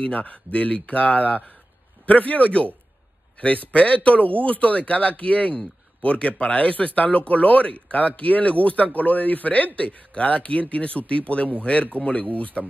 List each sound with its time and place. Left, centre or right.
0.0 s speech: left